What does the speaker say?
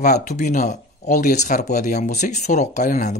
Va to be'ni oldiga chiqarib qo'yadigan bo'lsak, so'roqqa aylanadi.